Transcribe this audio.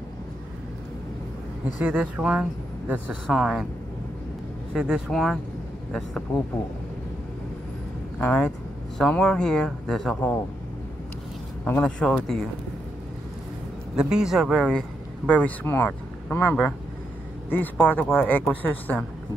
You see this one? That's a sign. See this one? That's the poo-poo. Alright, somewhere here there's a hole. I'm gonna show it to you. The bees are very, very smart. Remember, these part of our ecosystem.